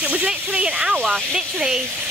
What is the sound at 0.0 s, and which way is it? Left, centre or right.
Speech, right.